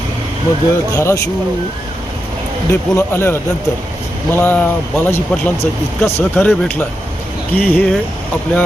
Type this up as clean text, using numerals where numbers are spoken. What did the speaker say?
मग धाराशिव डेपोला आल्यानंतर मला बालाजी पाटलांचं इतका सहकार्य भेटलं की हे आपल्या.